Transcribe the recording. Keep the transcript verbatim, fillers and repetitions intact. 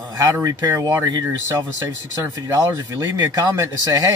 How to repair a water heater yourself and save six hundred fifty dollars. If you leave me a comment to say, hey,